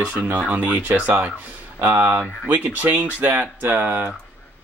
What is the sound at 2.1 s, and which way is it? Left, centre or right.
Speech, right.